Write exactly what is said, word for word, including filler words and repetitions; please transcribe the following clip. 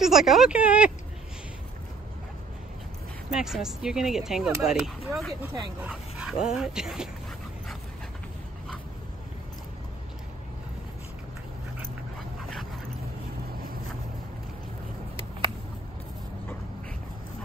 She's like, okay. Maximus, you're gonna get tangled, buddy. You're all getting tangled. What?